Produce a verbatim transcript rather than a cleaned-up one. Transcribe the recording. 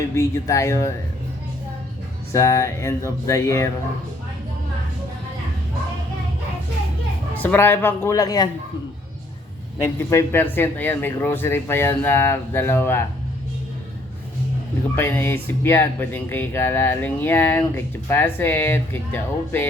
Video tayo sa end of the year. Sa marami pang kulang yan. ninety-five percent, ayan, may grocery pa yan na dalawa. Hindi ko pa inaisip yan. Pwedeng kay Kalaling yan, kay Chupaset, kay Chaupe.